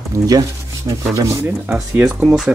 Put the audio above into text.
Ya, no hay problema. Miren, así es como se